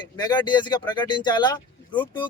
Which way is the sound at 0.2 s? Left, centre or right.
Centre.